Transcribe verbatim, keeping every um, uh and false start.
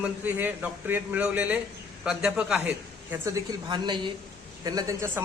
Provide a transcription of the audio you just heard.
मंत्री हे डॉक्टरेट मिळवलेले प्राध्यापक आहेत, ह्याचं देखील भान नाहीये त्यांना. त्यांच्या.